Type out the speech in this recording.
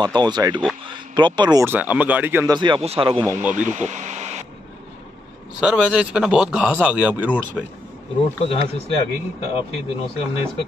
आता हूँ साइड को, प्रॉपर रोड्स हैं। अब मैं गाड़ी के अंदर से ही आपको सारा घुमाऊंगा, अभी रुको। सर वैसे इस पे ना बहुत घास आ गया अभी रोड्स पे। रोड पर घास इसलिए आ गई कि काफ़ी दिनों से हमने इस पर।